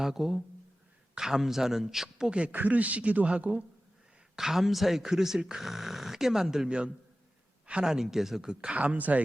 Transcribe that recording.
하고 감사는 축복의 그릇이기도 하고, 감사의 그릇을 크게 만들면 하나님께서 그 감사의